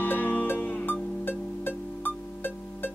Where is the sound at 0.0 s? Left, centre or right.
Left.